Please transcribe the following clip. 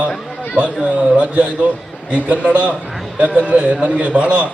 ರಾಜ್ಯ ಇದು. ಈ ಕನ್ನಡ ಯಾಕಂದರೆ ನನಗೆ ಬಹಳ.